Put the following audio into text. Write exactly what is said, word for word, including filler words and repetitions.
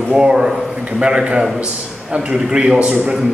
War, I think America was, and to a degree also Britain,